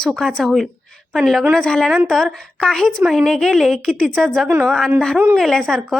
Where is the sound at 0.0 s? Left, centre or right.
Centre.